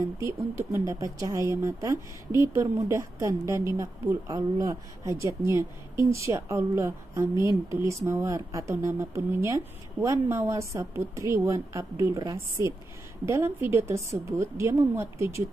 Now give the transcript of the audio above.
Nanti untuk mendapat cahaya mata dipermudahkan dan dimakbul Allah hajatnya. Insya Allah, amin, tulis Mawar atau nama penuhnya Wan Mawar Saputri Wan Abdul Rasid. Dalam video tersebut, dia memuat kejutan.